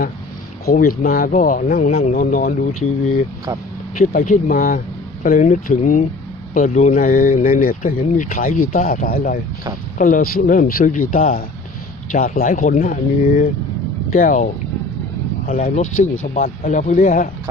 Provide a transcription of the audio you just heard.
โควิดมาก็นั่งนั่งนอนนอนดูทีวี ครับ คิดไปคิดมาก็เลยนึกถึงเปิดดูในเน็ตก็เห็นมีขายกีตาร์ขายอะไร ครับ ก็เลยเริ่มซื้อกีตาร์จากหลายคนนะมีแก้วอะไรรถซิ่งสะบัดอะไรพวกเนี้ยฮะ